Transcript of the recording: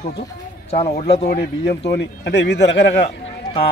చాలా వడ్లతోని బియ్యంతోని అంటే వివిధ రకరకాల.